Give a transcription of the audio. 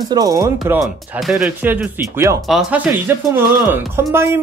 스러운 그런 자세를 취해줄 수 있고요. 사실 이 제품은 combine